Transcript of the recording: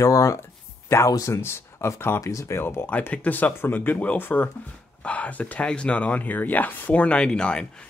There are thousands of copies available. I picked this up from a Goodwill for, if the tag's not on here, yeah, $4.99.